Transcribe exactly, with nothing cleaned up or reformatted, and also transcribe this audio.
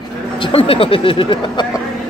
Jimmy.